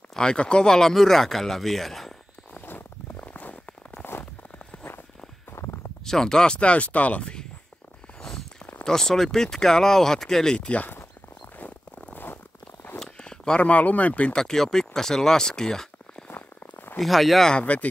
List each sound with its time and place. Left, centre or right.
0.1 s speech: centre
2.6 s a sound: left
6.0 s speech: centre
8.2 s a sound: centre
8.8 s speech: centre
11.5 s zipper: left
13.0 s speech: centre
14.3 s speech: centre
16.3 s a sound: left
17.0 s speech: centre
17.5 s speech: left